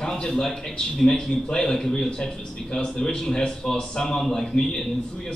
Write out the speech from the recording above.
Can't yet like actually making it play like a real Tetris, because the original has for someone like me, an enthusiast.